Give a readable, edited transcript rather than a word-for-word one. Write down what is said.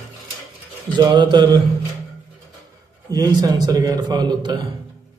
ज़्यादातर यही सेंसर गैर फ़आल होता है।